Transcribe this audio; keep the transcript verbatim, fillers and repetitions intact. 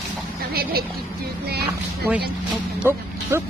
ทำให้เด็กกินจืดแน่ โอ้ยปึ๊บปึ๊บ